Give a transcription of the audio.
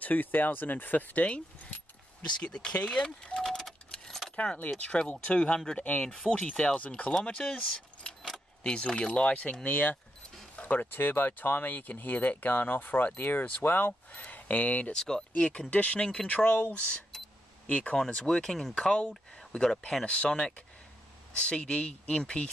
2015. Just get the key in. Currently it's travelled 240,000 kilometres. There's all your lighting there. Got a turbo timer, you can hear that going off right there as well. And it's got air conditioning controls. Aircon is working and cold. We've got a Panasonic CD, MP3.